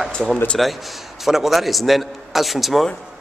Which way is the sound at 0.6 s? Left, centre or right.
Centre.